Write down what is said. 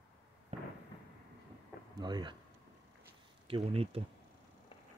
Oiga, qué bonito.